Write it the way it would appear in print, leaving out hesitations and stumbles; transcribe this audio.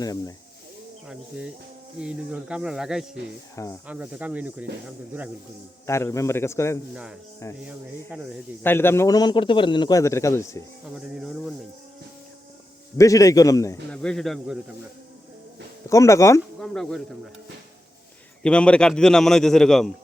আপনি? আমি তো এই যখন কামলা লাগাইছি, হ্যাঁ। আমরা তো কাম এনে করি না, আমরা দূরাফিল করি। কার মেম্বারের কাজ করেন? না। হ্যাঁ। এই আমরা এই কারণে দিই। তাইলে তো আপনি অনুমান করতে পারেন যে কয় হাজার টাকার কাজ হয়েছে। আমাদের নিয়ে অনুমান নাই। বেশিটাই কোন আপনি? না, বেশি দাম করিতাম না। কমটা কন? কমটাও করিতাম না। কি মেম্বারে কার্ড দিত না মনে হইতেছে এরকম?